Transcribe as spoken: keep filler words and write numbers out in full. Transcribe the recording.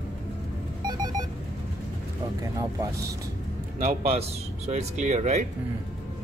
Okay, now passed. Now pass. So it's clear, right? Mm.